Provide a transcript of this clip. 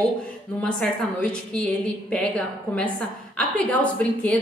Numa certa noite que ele começa a pegar os brinquedos.